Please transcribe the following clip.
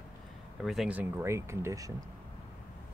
Everything's in great condition.